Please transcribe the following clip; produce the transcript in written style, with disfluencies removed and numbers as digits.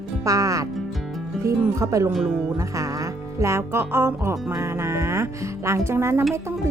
ปาด ทิ่มเข้าไปลงรูนะคะ แล้วก็อ้อมออกมานะ หลังจากนั้นนะไม่ต้อง